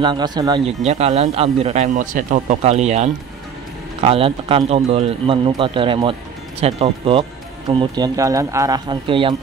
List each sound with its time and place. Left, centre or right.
0.0 s a man's voice: centre